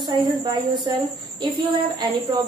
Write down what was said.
Exercises by yourself. If you have any problem.